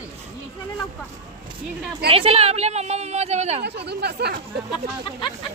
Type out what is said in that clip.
ए चला, आपल्या mamma mamma जवळ जा. शोधून बसा.